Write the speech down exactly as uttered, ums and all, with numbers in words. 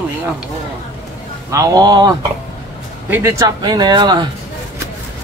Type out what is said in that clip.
嚟啊！嗱，我俾啲汁俾你啊啦。